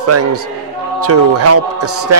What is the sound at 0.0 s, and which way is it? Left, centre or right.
A man's voice, right.